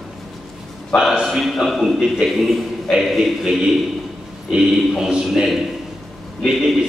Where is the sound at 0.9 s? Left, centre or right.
Left.